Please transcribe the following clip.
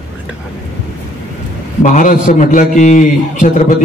महाराष्ट्र म्हटलं की छत्रपती.